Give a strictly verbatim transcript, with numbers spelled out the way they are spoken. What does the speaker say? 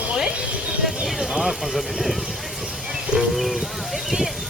Ah, com. Hum.